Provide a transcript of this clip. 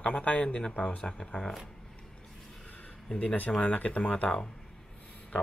Kamatayan din ang parusa para hindi na siya mananakit ng mga tao.